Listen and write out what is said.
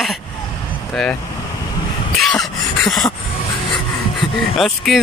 To je. Hezky.